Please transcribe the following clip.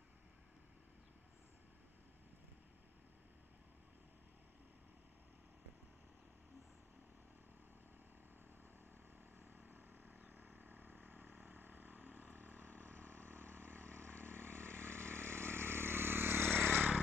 (no speech)